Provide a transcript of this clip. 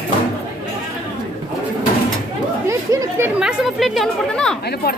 Plate थियो नि, plate मासुको प्लेट ल्याउनु पर्दैन? होइन।